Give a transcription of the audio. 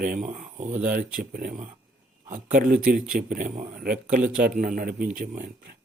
ప్రేమ, ఓదార్చే ప్రేమ, అక్కర్లు తీర్చే ప్రేమ, రెక్కల చాటున నడిపించే ప్రేమ.